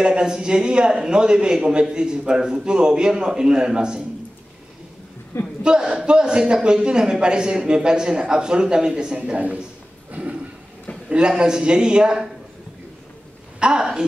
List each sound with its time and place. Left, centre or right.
0.0 s a man's voice: centre
5.6 s a man's voice: centre
10.2 s a sound: right
11.1 s a man's voice: centre
13.6 s a woman's voice: centre